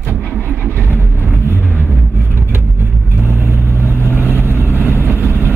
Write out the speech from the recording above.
(no speech)